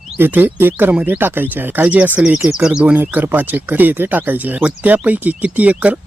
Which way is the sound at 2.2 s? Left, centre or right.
Centre.